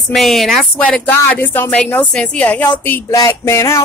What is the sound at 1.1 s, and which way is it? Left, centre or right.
Speech, left.